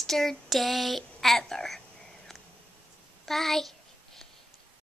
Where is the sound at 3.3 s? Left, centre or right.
Centre.